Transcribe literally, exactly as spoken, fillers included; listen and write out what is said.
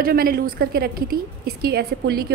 जो मैंने लूज़ करके रखी थी इसकी ऐसे पुली के।